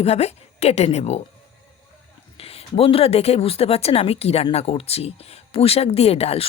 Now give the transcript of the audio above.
এইভাবে কেটে নেব। বন্ধুরা দেখেই বুঝতে পারছেন আমি কি রান্না করছি। পুঁইশাক দিয়ে ডাল।